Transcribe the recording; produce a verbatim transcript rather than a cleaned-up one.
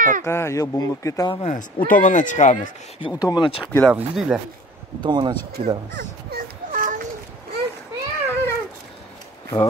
Qayoqqa? Yo, bum bo'lib ketamiz. U tomondan chiqamiz. U tomondan chiqib kelamiz. Yuringlar. U tomondan chiqib kelamiz.